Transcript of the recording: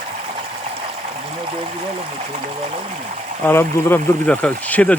Buna dolduralım mı? Şeyleri alalım mı? Aram dolduram, dur bir dakika. Şeyde.